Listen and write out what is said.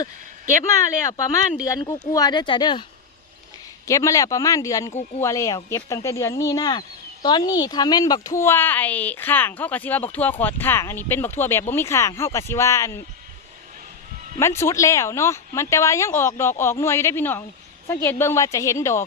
เก็บมาแล้วประมาณเดือนกว่าๆเด้อจ้ะเด้อ เก็บมาแล้วประมาณเดือนกว่าๆแล้ว เก็บตั้งแต่เดือนมีนาตอนนี้ถ้าแม่นบักทั่วไอ้ข้างเขาก็สิว่าบักทั่วขอดข้าง อันนี้เป็นบักทั่วแบบบ่มีข้างเขาก็สิว่าอัน มันสุดแล้วเนาะมันแต่ว่ายังออกดอกออกหน่วยอยู่ได้พี่น้องสังเกตเบิ่งว่าจะเห็นดอก